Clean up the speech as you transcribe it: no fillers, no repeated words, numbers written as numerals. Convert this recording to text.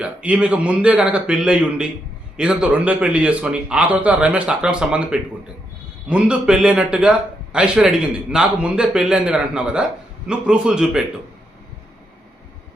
ఈమెకు ముందే కనుక పెళ్ళయి ఉండి ఇతనితో రెండో పెళ్లి చేసుకొని ఆ తర్వాత రమేష్ అక్రమ సంబంధం పెట్టుకుంటే ముందు పెళ్ళైనట్టుగా ఐశ్వర్య అడిగింది, నాకు ముందే పెళ్ళైంది అని అంటున్నావు కదా, నువ్వు ప్రూఫ్లు చూపెట్టు.